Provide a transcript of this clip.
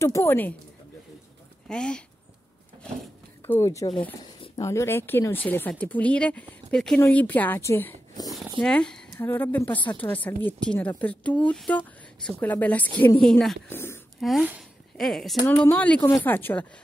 Topone! Eh? Cucciolo. No, le orecchie non se le fate pulire perché non gli piace. Eh? Allora abbiamo passato la salviettina dappertutto, su quella bella schienina. Eh? Se non lo molli come faccio?